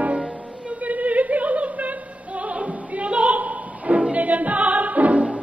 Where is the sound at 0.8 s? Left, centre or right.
Right.